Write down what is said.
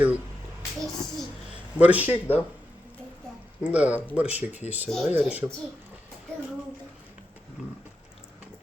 Борщик, да? Да, борщик їсть син. А я решив.